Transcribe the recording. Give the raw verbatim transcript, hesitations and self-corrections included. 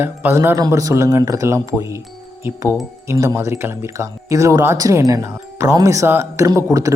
பதினாறு நம்பர் சொல்லுங்கன்றதெல்லாம் போய் இப்போது இந்த மாதிரி கிளம்பியிருக்காங்க. இதில் ஒரு ஆச்சரியம் என்னென்னா, ப்ராமிஸாக திரும்ப கொடுத்துட்டு.